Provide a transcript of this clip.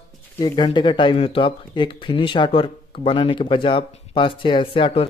1 घंटे का टाइम है तो आप एक finish art work बनाने के बजाय आप 5-6 ऐसे आर्ट वर्क।